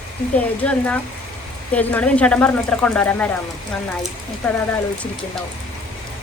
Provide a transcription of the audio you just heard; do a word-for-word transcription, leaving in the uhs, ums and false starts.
തേജു എന്നാ തേജുനോട് വിൻചേട്ടൻ പറഞ്ഞു ഇത്ര കൊണ്ടുവരാൻ വരാമെന്ന്. നന്നായി, ഇപ്പം അത് ആലോചിച്ചിരിക്കുന്നുണ്ടാവും.